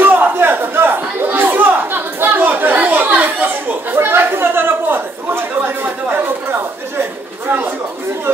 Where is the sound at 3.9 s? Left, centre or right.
Right.